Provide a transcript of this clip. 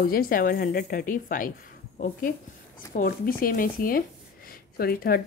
735। Okay, fourth भी same ऐसी है, सॉरी थर्ड।